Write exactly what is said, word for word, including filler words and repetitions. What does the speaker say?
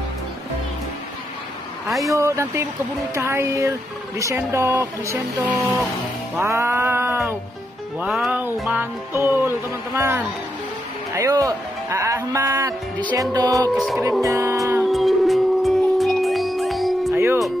Ayo, nanti keburu cair. Disendok, disendok. Wow, wow, mantul teman-teman. Ayo, Ahmad, disendok es krimnya. Ayo.